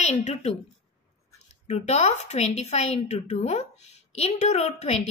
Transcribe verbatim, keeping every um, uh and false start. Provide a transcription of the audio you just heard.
Into two, root of twenty five into two into root twenty.